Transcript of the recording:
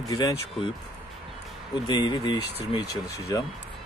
Direnç koyup o değeri değiştirmeye çalışacağım.